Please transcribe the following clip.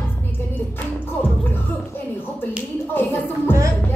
Snake, I need a king cobra with a hook in it, hope it lean over. He got some money.